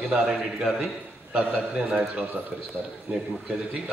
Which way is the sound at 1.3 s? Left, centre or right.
Right.